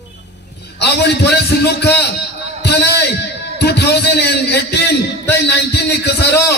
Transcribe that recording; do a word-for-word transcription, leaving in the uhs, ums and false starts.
Aboni pore sungkha thanai two thousand eighteen tai nineteen ni kwcharo.